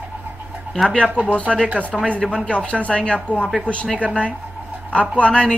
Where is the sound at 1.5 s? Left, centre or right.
Centre.